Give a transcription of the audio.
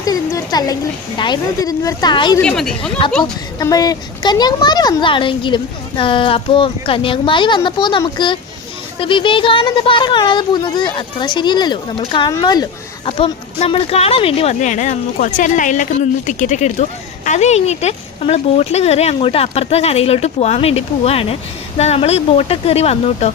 തിരുവനന്തപുരത്തല്ലെങ്കിലും ഉണ്ടായിരുന്നത് തിരുവനന്തപുരത്തായിരുന്നു. അപ്പോൾ നമ്മൾ കന്യാകുമാരി വന്നതാണെങ്കിലും അപ്പോൾ കന്യാകുമാരി വന്നപ്പോൾ നമുക്ക് വിവേകാനന്ദ പാറ കാണാതെ പോകുന്നത് അത്ര ശരിയല്ലല്ലോ, നമ്മൾ കാണണമല്ലോ. അപ്പം നമ്മൾ കാണാൻ വേണ്ടി വന്നതാണ്. നമ്മൾ കുറച്ച് നേരം ലൈനിലൊക്കെ നിന്ന് ടിക്കറ്റൊക്കെ എടുത്തു. അത് കഴിഞ്ഞിട്ട് നമ്മൾ ബോട്ടിൽ കയറി അങ്ങോട്ട് അപ്പുറത്തെ കരയിലോട്ട് പോകാൻ വേണ്ടി പോവാണ്. നമ്മൾ ബോട്ടൊക്കെ കയറി വന്നു കേട്ടോ.